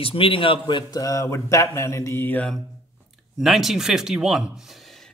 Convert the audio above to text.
He's meeting up with Batman in the 1951.